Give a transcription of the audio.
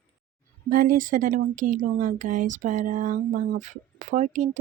Bale sa 2 kilo nga guys, parang mga 14 to